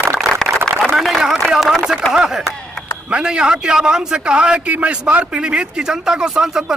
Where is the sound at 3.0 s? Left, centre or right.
Right.